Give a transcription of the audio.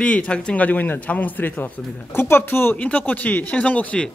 자격증 가지고 있는 자몽 스트레이트 밥습니다. 국밥2 인터코치 신성국 씨.